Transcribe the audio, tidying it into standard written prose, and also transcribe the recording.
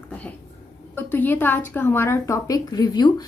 है। तो ये था आज का हमारा टॉपिक रिव्यू।